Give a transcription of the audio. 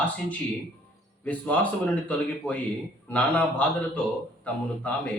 ఆశించి విశ్వాసము నుండి తొలగిపోయి నానా బాధలతో తమను తామే.